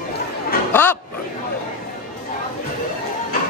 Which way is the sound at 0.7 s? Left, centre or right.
Centre.